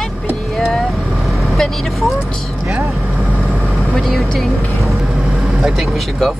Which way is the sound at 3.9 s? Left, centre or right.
Centre.